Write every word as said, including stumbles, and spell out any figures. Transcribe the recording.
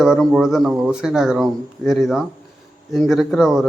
வரும்பொழுது நம்ம உசைநகரம் ஏரி தான். இங்கே இருக்கிற ஒரு.